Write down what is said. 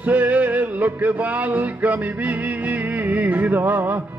Sé lo que valga mi vida.